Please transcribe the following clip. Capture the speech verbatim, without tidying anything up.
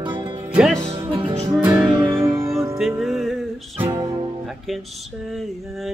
Just what the truth is, I can't say.